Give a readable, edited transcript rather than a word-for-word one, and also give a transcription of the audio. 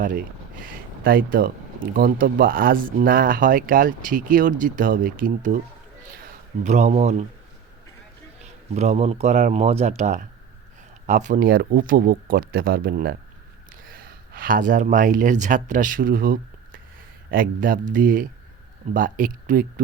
পারে। তাই তো গন্তব্য আজ না হয় কাল ঠিকই অর্জিত হবে, কিন্তু ভ্রমণ ভ্রমণ করার মজাটা আপনি আর উপভোগ করতে পারবেন না। হাজার মাইলের যাত্রা শুরু হোক এক ধাপ দিয়ে বা একটু একটু।